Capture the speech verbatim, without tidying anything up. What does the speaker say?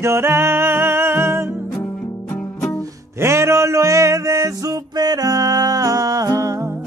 Llorar, pero lo he de superar.